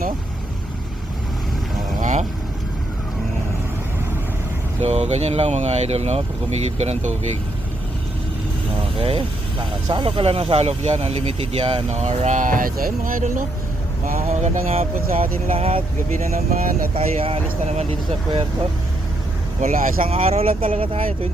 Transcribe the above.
No? Oh, ha? So, ganyan lang mga idol, no? Pag umigib ka ng tubig. Okay. Salok ka lang ng salok dyan. Unlimited yan. Alright. So, ayun mga idol, no? Magandang hapon sa atin lahat. Gabi na naman at tayo aalis na naman dito sa Puerto. Wala, isang araw lang talaga tayo.